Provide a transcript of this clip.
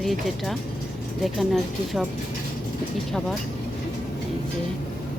যেটা যেখানে আর কি সব খাবার, এই যে।